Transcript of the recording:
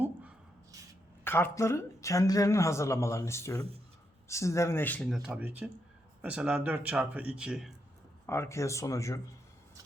Kartları kendilerinin hazırlamalarını istiyorum. Sizlerin eşliğinde tabii ki. Mesela 4 çarpı 2 arkaya sonucu.